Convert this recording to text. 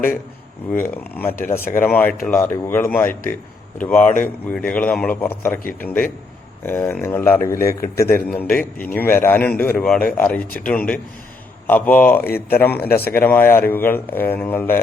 മറ്റ് രസകരമായിട്ടുള്ള അറിവുകളുമായിട്ട് ഒരുപാട് വീഡിയോകൾ നമ്മൾ പുറത്തിറക്കിയിട്ടുണ്ട്. നിങ്ങളുടെ അറിവിലേക്ക് ഇട്ട് തരുന്നുണ്ട്. ഇനിയും വരാനുണ്ട്, ഒരുപാട് അറിയിച്ചിട്ടുണ്ട്. അപ്പോൾ ഇത്തരം രസകരമായ അറിവുകൾ നിങ്ങളുടെ